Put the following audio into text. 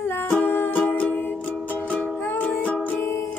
Alive. I would be.